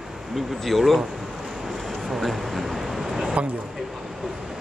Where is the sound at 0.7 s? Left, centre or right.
Centre.